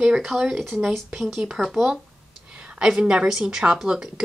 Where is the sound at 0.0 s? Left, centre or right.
Centre.